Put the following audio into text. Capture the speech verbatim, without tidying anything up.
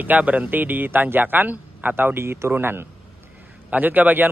Ketika berhenti di tanjakan atau di turunan. Lanjut ke bagian